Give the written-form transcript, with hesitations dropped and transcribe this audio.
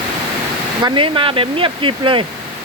วันนี้มาแบบเงียบกริบเลย